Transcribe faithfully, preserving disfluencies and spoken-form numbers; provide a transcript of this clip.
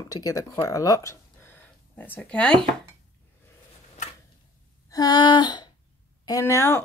Together quite a lot. That's okay. Uh, and now